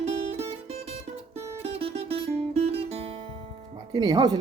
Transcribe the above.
มาที่นี่เฮาสิ